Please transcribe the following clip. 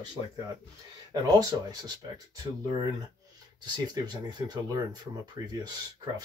Such like that. And also, I suspect, to learn, to see if there was anything to learn from a previous craft.